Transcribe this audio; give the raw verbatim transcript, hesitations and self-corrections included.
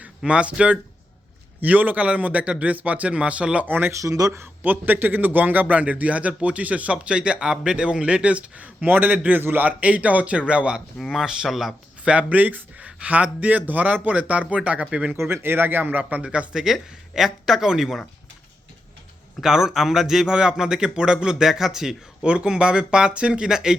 Mustard yellow কালারের মধ্যে একটা ড্রেস পাচ্ছেন, মার্শাল্লাহ অনেক সুন্দর। প্রত্যেকটা কিন্তু গঙ্গা ব্র্যান্ডের দুই হাজার পঁচিশের সবচাইতে আপডেট এবং লেটেস্ট মডেলের ড্রেসগুলো। আর এইটা হচ্ছে রেওয়াত, মার্শাল্লাহ ফ্যাব্রিক্স হাত দিয়ে ধরার পরে তারপরে টাকা পেমেন্ট করবেন। এর আগে আমরা আপনাদের কাছ থেকে এক টাকাও নিব না, কারণ আমরা যেভাবে আপনাদেরকে প্রোডাক্টগুলো দেখাচ্ছি ওরকমভাবে পাচ্ছেন কি না এই।